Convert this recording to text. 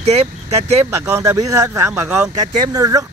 Cá chép bà con ta biết hết phải không bà con? Cá chép nó rất.